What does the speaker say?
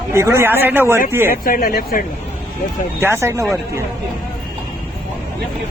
इकडून या साईडनं वरती आहे. लेफ्ट साईडला, लेफ्ट साईडला, लेफ्ट साईड. त्या साईडनं वरती आहे.